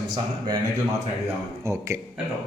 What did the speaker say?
ആണ്, വേണമെങ്കിൽ മാത്രം എഴുതിയാൽ മതി. ഓക്കെ. കേട്ടോ.